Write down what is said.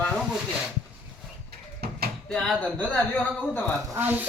શું પૂછે? તે આ ધંધો તો આવ્યો હવે હું તમારો? આમ.